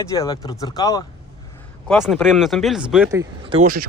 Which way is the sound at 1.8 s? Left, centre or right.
Centre.